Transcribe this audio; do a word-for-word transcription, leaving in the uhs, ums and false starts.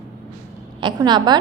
এখন আবার।